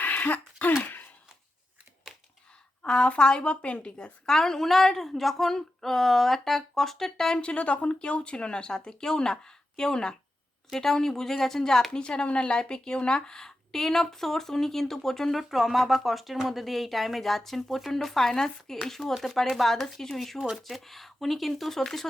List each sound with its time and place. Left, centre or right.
0.0 s throat clearing: left
0.8 s a sound: left
2.8 s speech: left
4.3 s speech: centre
7.3 s speech: left; by 11.9 s centre
11.9 s speech: left; by 15.4 s centre
15.4 s speech: centre